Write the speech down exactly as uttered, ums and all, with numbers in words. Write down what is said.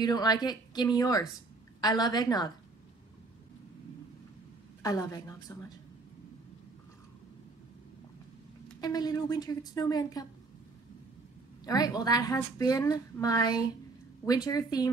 You don't like it? Give me yours. I love eggnog. I love eggnog so much. And my little winter snowman cup. All right, well, that has been my winter themed.